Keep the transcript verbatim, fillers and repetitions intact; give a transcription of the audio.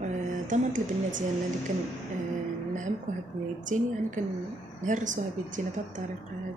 ضمنت البنه ديالنا اللي كنعمكوها بيدينا، يعني كنهرسوها بيدينا بهذه الطريقة هذه.